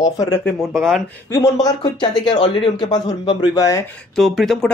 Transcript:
Offer रख रहे मोहन बगान, क्योंकि मोहन बगान खुद चाहते कि यार ऑलरेडी उनके पास होर्मिपाम रुइवा है, तो प्रीतम कोटा।